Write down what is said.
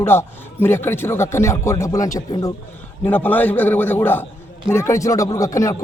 కూడా మీరు ఎక్కడ ఇచ్చారో అక్కడనే అడుకోరు డబ్బులు అని చెప్పిండు. నిన్న పలారేశ్వర దగ్గర పోతే కూడా మీరు ఎక్కడ ఇచ్చినో డబ్బులు అక్కడనే.